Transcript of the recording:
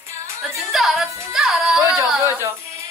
나 진짜 알아, 진짜 알아. 보여줘, 보여줘.